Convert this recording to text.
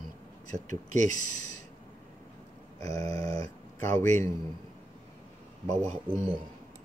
Satu kes kahwin bawah umur.